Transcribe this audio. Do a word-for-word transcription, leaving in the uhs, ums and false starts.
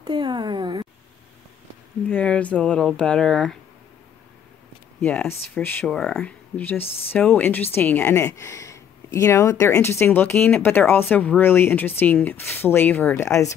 They are. There's a little better. Yes, for sure. They're just so interesting. And, it, you know, they're interesting looking, but they're also really interesting flavored as